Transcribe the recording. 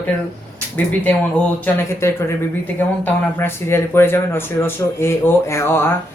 ঠোঁটের বিবৃতি কেমন, ও উচ্চারণের ক্ষেত্রে ঠোঁটের বিবৃতি কেমন, তখন আপনারা সিরিয়ালি পড়ে যাবেন রস্য রস্য এ ও এ অ আ।